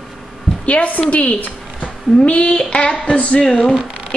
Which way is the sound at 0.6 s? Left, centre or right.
Left.